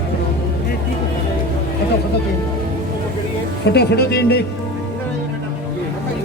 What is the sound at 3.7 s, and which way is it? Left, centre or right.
Speech, left.